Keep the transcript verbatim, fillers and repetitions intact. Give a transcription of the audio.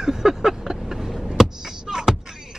Stop playing.